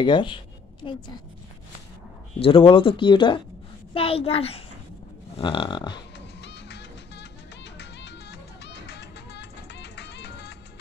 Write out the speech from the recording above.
Tiger. জোরে বলো তো কি এটা? টাইগার।